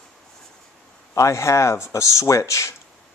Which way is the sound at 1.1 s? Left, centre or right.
Left.